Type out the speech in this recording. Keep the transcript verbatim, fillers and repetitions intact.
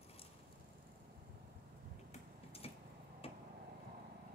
(no speech)